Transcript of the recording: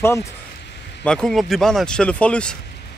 Mal gucken, ob die Bahnhaltestelle voll ist.